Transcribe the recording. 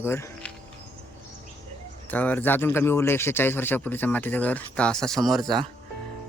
घर. तर जा तुमका मी बोललो 140 वर्षापूर्वीचा मातीचं घर, तर असा समोरचा.